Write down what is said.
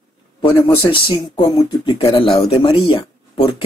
Ponemos el 5 a multiplicar al lado de María. ¿Por qué?